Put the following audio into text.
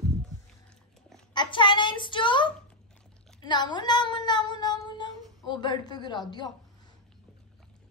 अच्छा है ना इंस्टू? नामू नामू नामू नामू नामू, वो बेड पे गिरा दिया।